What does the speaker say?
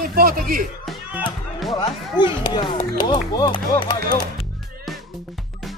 Tem falta aqui. Boa lá. Uia! Boa, boa, boa, valeu.